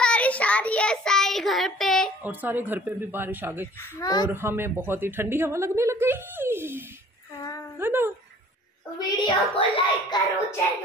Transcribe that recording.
बारिश आ रही है सारे घर पे। और सारे घर पे भी बारिश आ गई। हाँ। और हमें बहुत ही ठंडी हवा लगने लग गई। हाँ। है ना। वीडियो को लाइक करो, चैनल।